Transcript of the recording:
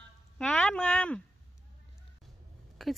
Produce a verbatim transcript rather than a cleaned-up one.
งามงาม คือ